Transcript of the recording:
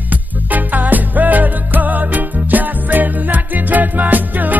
I heard a call, just said Natty Dread my you.